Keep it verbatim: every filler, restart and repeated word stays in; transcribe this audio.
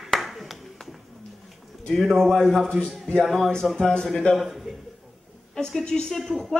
Do you know why you have to be annoyed sometimes with the devil? Est-ce que tu sais pourquoi?